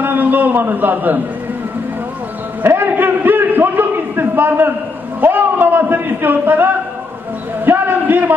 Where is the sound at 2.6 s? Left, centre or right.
Right.